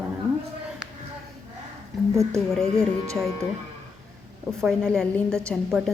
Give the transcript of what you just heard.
ನಾನು 9:30ಗೆ ರೀಚ್ ಆಯಿತು. ಫೈನಲಿ ಅಲ್ಲಿಂದ ಚನ್ನಪಟ್ಟಣ.